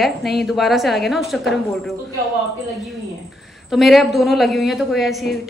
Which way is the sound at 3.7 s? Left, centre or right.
Centre.